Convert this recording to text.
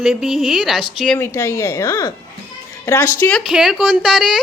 जलेबी ही राष्ट्रीय मिठाई आहे. हां, राष्ट्रीय खेळ कोणता रे?